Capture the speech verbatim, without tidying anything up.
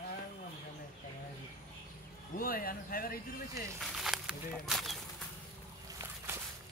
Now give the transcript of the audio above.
ওই আমি ফাইবার ইঁদুর বেশি।